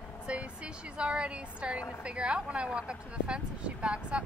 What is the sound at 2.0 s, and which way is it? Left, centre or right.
Speech, centre.